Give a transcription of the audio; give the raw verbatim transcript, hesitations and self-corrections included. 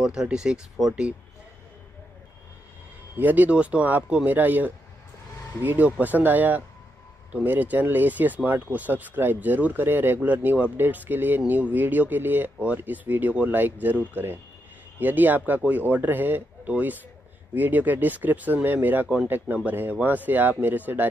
Thirty six forty. यदि दोस्तों आपको मेरा ये वीडियो पसंद आया तो मेरे channel A C S mart को सब्सक्राइब ज़रूर करें regular new updates के लिए, न्यू वीडियो के लिए, और इस वीडियो को लाइक ज़रूर करें। यदि आपका कोई ऑर्डर है तो इस वीडियो के डिस्क्रिप्शन में मेरा कॉन्टैक्ट नंबर है, वहाँ से आप मेरे से डायरेक्ट।